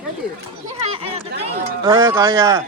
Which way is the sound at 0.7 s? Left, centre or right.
Centre.